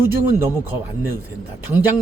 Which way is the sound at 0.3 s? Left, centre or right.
Centre.